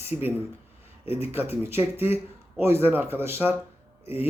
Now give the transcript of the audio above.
Benim dikkatimi çekti. O yüzden arkadaşlar.